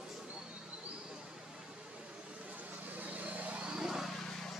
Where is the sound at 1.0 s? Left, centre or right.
Centre.